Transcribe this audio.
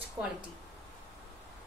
Quality.